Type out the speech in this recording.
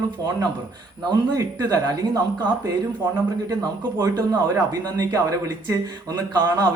Phone നമ്പറും ഒന്ന് ഇട്ട് തരാം. അല്ലെങ്കിൽ നമുക്ക് ആ പേരും ഫോൺ നമ്പറും കിട്ടിയാൽ നമുക്ക് പോയിട്ടൊന്ന് അവരെ അഭിനന്ദിക്കാം, അവരെ വിളിച്ച് ഒന്ന് കാണാം.